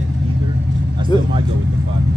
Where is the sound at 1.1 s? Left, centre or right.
Centre.